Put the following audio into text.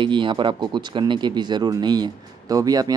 यहाँ पर आपको कुछ करने की भी ज़रूरत नहीं है। तो अभी आप।